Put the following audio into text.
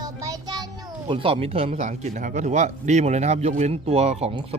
ผลสอบ midterm ภาษาอังกฤษนะครับ ก็ถือว่าดีหมดเลยนะครับ ยกเว้นตัวของ